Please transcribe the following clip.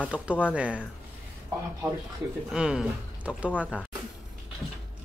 똑똑하네. 아, 발을 딱 이렇게. 응, 똑똑하다.